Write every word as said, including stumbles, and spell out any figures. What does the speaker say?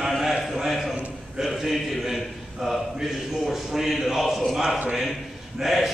Our national anthem representative and uh, Missus Moore's friend and also my friend, Nash.